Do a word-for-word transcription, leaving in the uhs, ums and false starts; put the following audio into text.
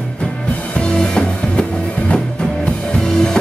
(no speech)